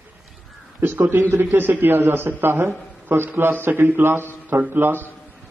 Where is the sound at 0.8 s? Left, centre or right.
Right.